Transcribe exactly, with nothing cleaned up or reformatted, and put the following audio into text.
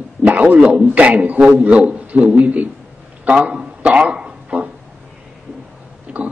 Đảo lộn càn khôn rồi thưa quý vị. Có, có, có, có.